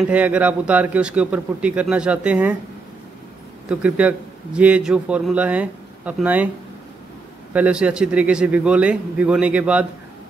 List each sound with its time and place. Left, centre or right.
0.1 s a man's voice: centre
3.6 s a man's voice: centre
7.5 s a man's voice: centre